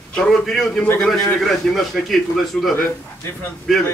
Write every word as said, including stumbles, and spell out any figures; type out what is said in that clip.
Второй период немного начали играть, немножко хоккей туда-сюда, да? Different. Бегать.